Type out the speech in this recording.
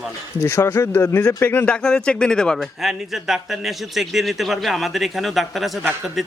ভালো। জি, সরাসরি নিজে প্রেগনেন্ট ডাক্তারের চেক দিয়ে নিতে পারবে। হ্যাঁ, নিজের ডাক্তার নিয়ে এসে চেক দিয়ে নিতে পারবে। আমাদের এখানেও ডাক্তার আছে, ডাক্তার দিয়ে।